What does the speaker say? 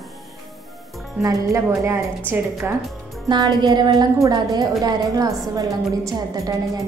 നല്ലപോലെ അരച്ചെടുക്കുക. നാളികേര വെള്ളം കൂടാതെ ഒരു അര ഗ്ലാസ് വെള്ളം കൂടി ചേർത്തിട്ടാണ് ഞാൻ.